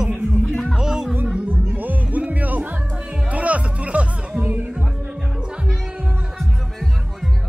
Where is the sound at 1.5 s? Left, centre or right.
Right.